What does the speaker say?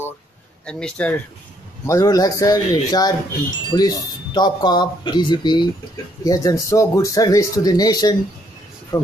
And Mr. Mazharul Haque sir, retired police top cop, DGP, he has done so good service to the nation from